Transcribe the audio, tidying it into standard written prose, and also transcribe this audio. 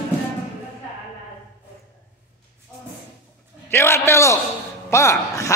Llévatelo. Pa.